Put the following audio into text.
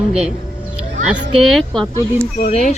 আজকে কতদিন পরে।